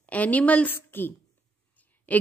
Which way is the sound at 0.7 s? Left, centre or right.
Left.